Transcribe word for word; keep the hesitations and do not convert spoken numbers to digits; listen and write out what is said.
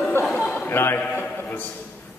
And I was